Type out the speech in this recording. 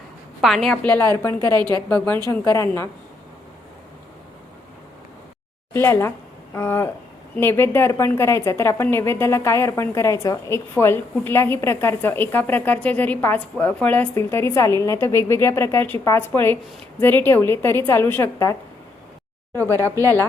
पाने आपल्याला अर्पण करायचे आहेत भगवान शंकरांना. आपल्याला नैवेद्य अर्पण करायचं, तर आपण नैवेद्याला काय अर्पण करायचं? एक फल, कुठल्याही प्रकारचं, एका प्रकारचे जरी 5 फळं असतील तरी चालेल, नाही तर वेगवेगळ्या प्रकारची 5 फळे जरी ठेवली तरी चालू शकतात. बरोबर आपल्याला.